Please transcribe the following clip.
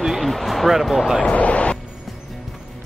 Incredible hike.